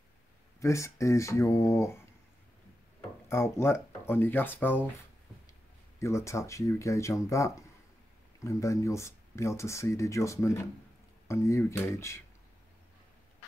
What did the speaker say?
This is your outlet on your gas valve. You'll attach your U-gauge on that, and then you'll be able to see the adjustment on your U-gauge.